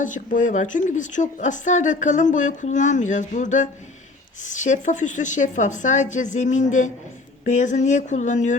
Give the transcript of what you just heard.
Azıcık boya var. Çünkü biz çok astarda kalın boya kullanmayacağız. Burada şeffaf üstü şeffaf. Sadece zeminde beyazı niye kullanıyorum?